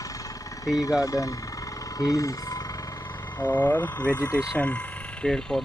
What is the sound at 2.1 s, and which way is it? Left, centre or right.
Speech, left.